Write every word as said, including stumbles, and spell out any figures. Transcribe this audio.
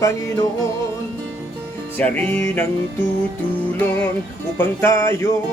Panginoon. Siya rin ang tutulong upang tayo.